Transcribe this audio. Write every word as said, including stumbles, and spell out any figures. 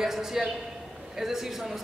Social, es decir, son los